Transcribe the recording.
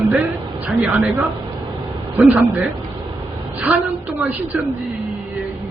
자기 아내가 권사인데 4년 동안 신천지에.